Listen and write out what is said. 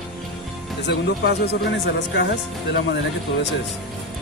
El segundo paso es organizar las cajas de la manera que tú desees.